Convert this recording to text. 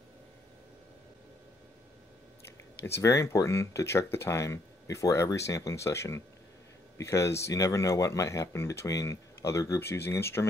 It's very important to check the time before every sampling session because you never know what might happen between other groups using instruments.